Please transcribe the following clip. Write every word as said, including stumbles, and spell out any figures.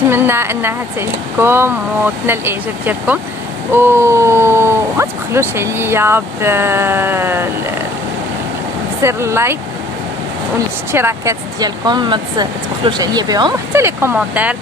نتمنى انها تعجبكم وتنال الإعجاب ديالكم، وما تبخلوش عليا بزر ال like والاشتراكات ديالكم، ما تبخلوش عليا بهم، وحتى les commentaires.